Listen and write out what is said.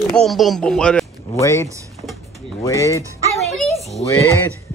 Boom, boom, boom. Wait, wait, wait.